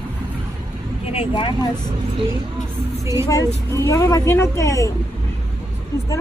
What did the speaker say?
Tiene ganas. Sí, sí. Pues, y yo me imagino que usted